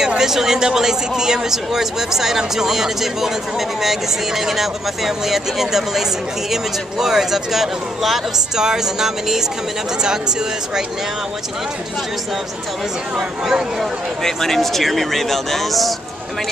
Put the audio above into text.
Official NAACP Image Awards website. I'm Juliana J. Bolden from Emmy Magazine, hanging out with my family at the NAACP Image Awards. I've got a lot of stars and nominees coming up to talk to us right now. I want you to introduce yourselves and tell us who you are and why you're here. Hey, my name is Jeremy Ray Valdez. And my